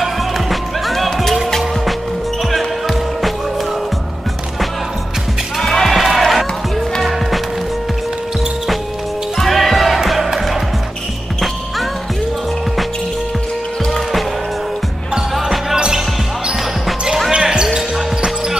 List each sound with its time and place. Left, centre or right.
0.0 s music: centre
2.5 s music: centre
5.6 s music: centre
9.4 s music: centre
15.3 s basketball bounce: centre
15.7 s basketball bounce: centre
17.4 s basketball bounce: centre